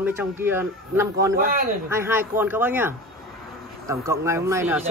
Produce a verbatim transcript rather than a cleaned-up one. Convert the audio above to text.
Bên trong kia năm con nữa, hai mươi hai con các bác nhá. Tổng cộng ngày hôm nay là.